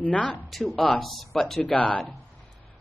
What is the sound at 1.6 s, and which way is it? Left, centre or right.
Speech, left.